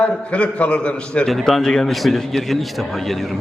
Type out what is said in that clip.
Kırık kalır demişler. Daha önce gelmiş miydi? Gereken ilk defa geliyorum.